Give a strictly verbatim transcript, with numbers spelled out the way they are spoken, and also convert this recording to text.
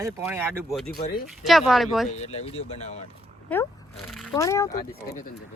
પાણી આડું બોધી ભરી. ક્યાં પાણી બોધ? એટલે વિડીયો બનાવવા માટે. એવું પાણી આવતું.